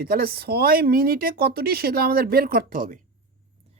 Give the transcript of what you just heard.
তাহলে 6 মিনিটে কতটি সেটা আমাদের বের করতে হবে।